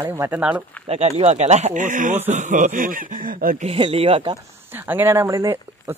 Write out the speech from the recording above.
മറ്റന്നാളും ഇതൊക്കെ ലീവാക്കാം അല്ലേ? ഓക്കെ, ലീവാക്കാം. അങ്ങനെയാണ് നമ്മളിന്ന്.